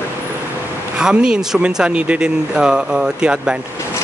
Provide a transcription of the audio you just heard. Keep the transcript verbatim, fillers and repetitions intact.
How many instruments are needed in uh, uh, Tiatr band?